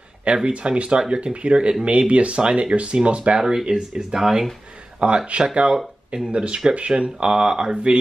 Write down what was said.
Every time you start your computer, it may be a sign that your CMOS battery is dying. Check out in the description our video.